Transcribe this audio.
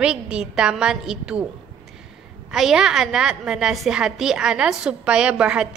Di taman itu. Ayah anak menasihati anak supaya berhati.